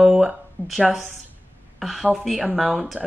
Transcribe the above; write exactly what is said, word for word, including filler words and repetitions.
Just a healthy amount of